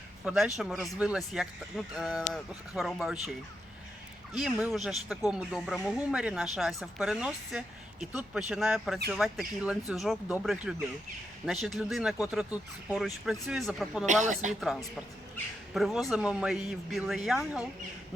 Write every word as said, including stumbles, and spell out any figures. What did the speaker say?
В подальшому розвилась як, ну, е, хвороба очей. І ми вже ж в такому доброму гуморі, наша Ася в переносці, і тут починає працювати такий ланцюжок добрих людей. Значить, людина, котра тут поруч працює, запропонувала свій транспорт. Привозимо ми її в Білий Янгол.